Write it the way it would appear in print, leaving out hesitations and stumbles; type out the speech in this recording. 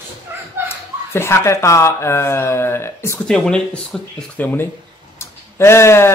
في الحقيقة اسكت يا بني، اسكت اسكت يا بني.